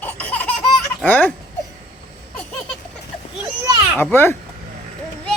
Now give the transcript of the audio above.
ஆ? அப்போ.